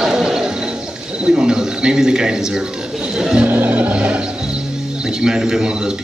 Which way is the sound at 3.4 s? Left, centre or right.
Right.